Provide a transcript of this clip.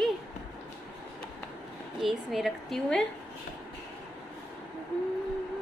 ये इसमें रखती हूँ मैं।